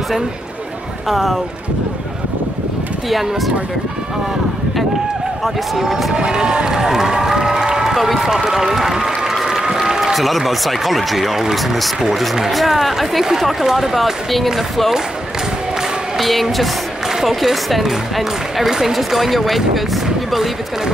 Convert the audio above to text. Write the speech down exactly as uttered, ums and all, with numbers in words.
Season, uh, the end was harder, um, and obviously we're disappointed. Mm. But we fought with all we had. It's a lot about psychology always in this sport, isn't it? Yeah, I think we talk a lot about being in the flow, being just focused and, mm. and everything just going your way because you believe it's gonna go.